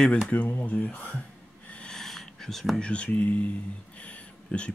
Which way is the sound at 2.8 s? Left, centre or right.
Left.